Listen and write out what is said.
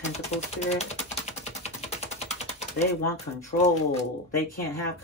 Pentacles, Spirit. They want control. They can't have